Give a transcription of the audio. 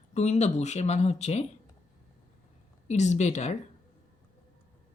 Two in the Bush এর মানে হচ্ছে it's better.